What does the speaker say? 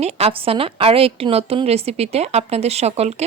আফসানা, আরও একটি নতুন রেসিপিতে আপনাদের সকলকে।